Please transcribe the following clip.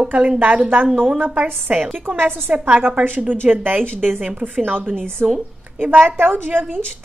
O calendário da nona parcela, que começa a ser paga a partir do dia 10 de dezembro, final do NIS 1, e vai até o dia 23.